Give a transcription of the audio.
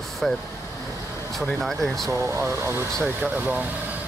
Feb 2019, so I would say get along.